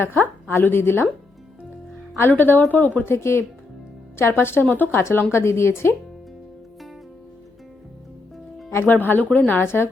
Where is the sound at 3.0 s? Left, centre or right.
Left.